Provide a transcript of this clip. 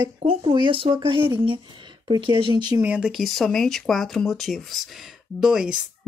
Concluir a sua carreirinha, porque a gente emenda aqui somente 4 motivos. 2.